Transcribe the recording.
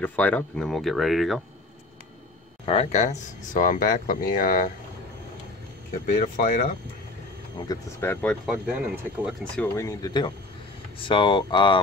Betaflight up, and then we'll get ready to go. Alright guys, so I'm back. Let me get Betaflight up. We'll get this bad boy plugged in and take a look and see what we need to do. So,